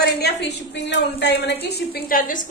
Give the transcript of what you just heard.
India free shipping లో ఉంటాయి మనకి. Shipping charges.